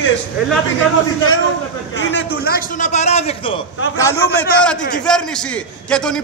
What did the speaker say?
Του ποινικού δικαίου είναι τουλάχιστον απαράδεκτο. Καλούμε τώρα την κυβέρνηση και τον